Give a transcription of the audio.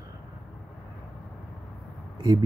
AB.